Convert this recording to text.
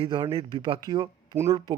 এই ধরনের বিপাকীয়।